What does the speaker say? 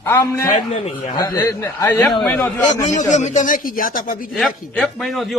આ અમને આ એક મહિનો થયો. એક મહિનો થયો, મીટર નાખી ગયા હતા, બીજું નાખી. એક મહિનો થયો.